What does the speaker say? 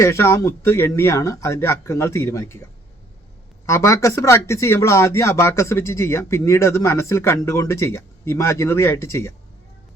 ശേഷം ആ മുത്ത് എണ്ണിയാണ് അതിന്റെ അക്കങ്ങൾ തീരുമാനിക്കുക. അബാക്കസ് പ്രാക്ടീസ് ചെയ്യുമ്പോൾ ആദ്യം അബാക്കസ് വെച്ച് ചെയ്യാം, പിന്നീട് അത് മനസ്സിൽ കണ്ടുകൊണ്ട് ചെയ്യാം, ഇമാജിനറി ആയിട്ട് ചെയ്യാം.